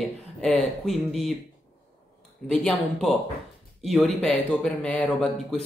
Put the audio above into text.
Quindi vediamo un po'. Io ripeto, per me roba di questo.